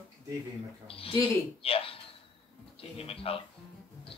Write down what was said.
Davy McCallum. Davy. Yeah, Davy McCallum.